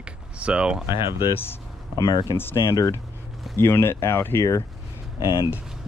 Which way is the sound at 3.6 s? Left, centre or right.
Left.